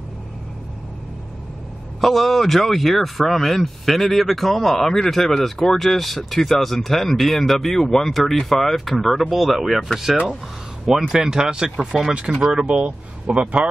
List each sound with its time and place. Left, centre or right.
2.0 s speech: centre
10.9 s speech: centre
12.6 s speech: right